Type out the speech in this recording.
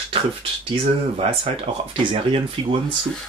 Trifft diese Weisheit auch auf die Serienfiguren zu?